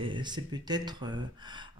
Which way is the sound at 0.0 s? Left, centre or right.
Centre.